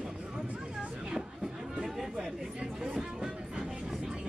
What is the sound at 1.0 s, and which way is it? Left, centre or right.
Chatter, centre.